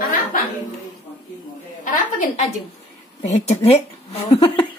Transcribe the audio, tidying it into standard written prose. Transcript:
Arapa? Arapa ghi, Ajung? Pècet, Lè'. Oh.